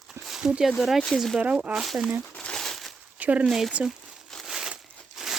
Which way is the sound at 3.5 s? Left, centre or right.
Centre.